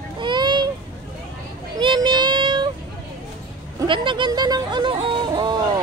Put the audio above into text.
Ay! Meow meow! Ang ganda-ganda ng ano, oh.